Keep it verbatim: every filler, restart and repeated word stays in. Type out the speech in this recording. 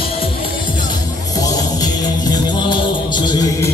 谎言天花乱坠。